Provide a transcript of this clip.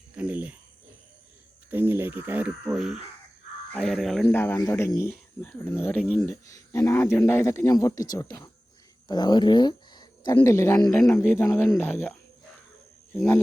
കണ്ടില്ലേ, തെങ്ങിലേക്ക് കയറിപ്പോയി. പയറുകൾ ഉണ്ടാവാൻ തുടങ്ങി. ഇവിടുന്ന് തുടങ്ങിയിട്ടുണ്ട്. ഞാൻ ആദ്യം ഉണ്ടായതൊക്കെ ഞാൻ പൊട്ടിച്ചു കേട്ടോ. അപ്പോൾ അതാ ഒരു തണ്ടിൽ രണ്ടെണ്ണം വീതമാണത് ഉണ്ടാകുക. ഇത് നല്ല.